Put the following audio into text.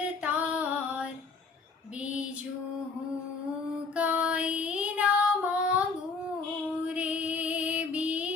તાર, બીજું હું કાંઈ ના માંગુ રે.